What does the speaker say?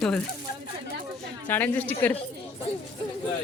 साड्यांचे स्टिकर.